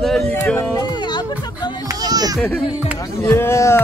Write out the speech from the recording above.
There you go. Yeah.